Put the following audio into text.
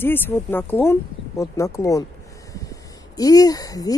Здесь вот наклон, вот наклон. И